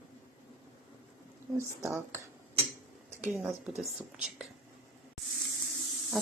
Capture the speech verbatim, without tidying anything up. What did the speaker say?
Ось так. Такий у нас буде супчик.